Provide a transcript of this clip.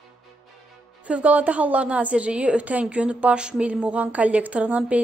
Fövqəladə Hallar Nazirliyi ötən gün Baş Mil-Muğan kollektorunun